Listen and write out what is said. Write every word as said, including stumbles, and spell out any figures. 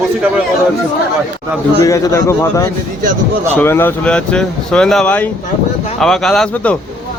বসি, তারপরে কথা হচ্ছে। ঢুকে গেছে দেখো ভাতা, শোভেন্দাও চলে যাচ্ছে। শোভেন্দা ভাই, আবার কাল আসবে তো?